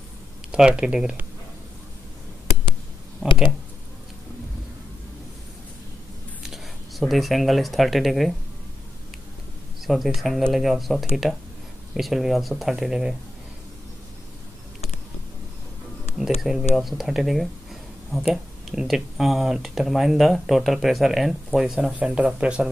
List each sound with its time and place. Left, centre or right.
0.5 s speech: centre
3.2 s speech: left
6.4 s speech: centre
9.8 s speech: centre
16.2 s speech: centre